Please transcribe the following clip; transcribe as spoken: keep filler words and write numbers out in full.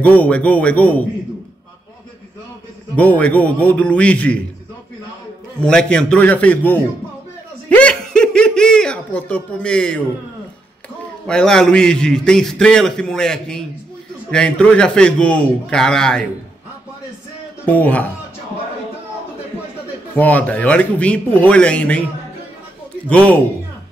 Gol, é gol, é gol. Gol, é gol, gol do Luigi. O moleque entrou, já fez gol. Apontou pro meio. Vai lá, Luigi. Tem estrela esse moleque, hein? Já entrou, já fez gol, caralho. Porra. Foda. E olha que o Vinho empurrou ele ainda, hein? Gol.